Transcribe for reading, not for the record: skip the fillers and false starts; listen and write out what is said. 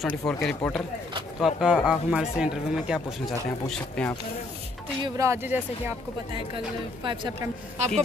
24 के रिपोर्टर। तो आप हमारे से इंटरव्यू में क्या पूछना चाहते हैं, पूछ सकते हैं आप। तो युवराज जी, जैसे कि आपको पता है कल 5 सितंबर आपको।